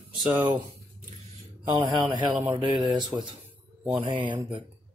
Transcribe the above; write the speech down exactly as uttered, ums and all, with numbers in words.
So I don't know how in the hell I'm gonna do this with one hand, but.